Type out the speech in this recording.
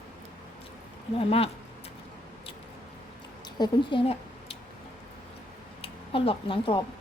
อร่อยมาก ใส่กุนเชียงด้วย ฮอทดอกหนังกรอบ